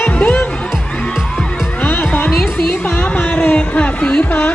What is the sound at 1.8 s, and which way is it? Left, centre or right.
Music, left.